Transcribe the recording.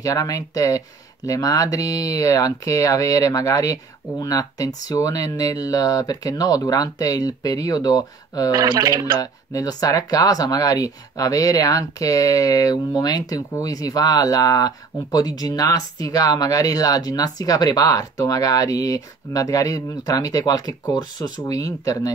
Chiaramente le madri anche avere magari un'attenzione nel, perché no, durante il periodo nello stare a casa, magari avere anche un momento in cui si fa un po' di ginnastica, magari la ginnastica preparto, magari tramite qualche corso su internet.